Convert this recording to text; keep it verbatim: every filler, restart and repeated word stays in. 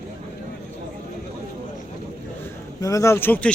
Mehmet abi çok teşekkür.